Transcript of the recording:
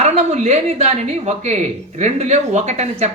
కారణము లేని దానిని ఒకే, రెండు లేవు ఒకటని.